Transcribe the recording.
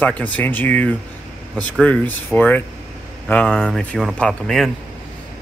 I can send you the screws for it if you want to pop them in.